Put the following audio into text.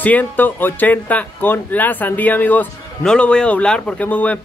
180 con la sandía, amigos. No lo voy a doblar porque es muy buen